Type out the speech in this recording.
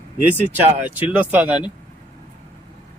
AC చిల్లు వస్తుందని.